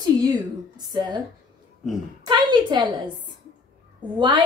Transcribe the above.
To you, sir, kindly tell us why.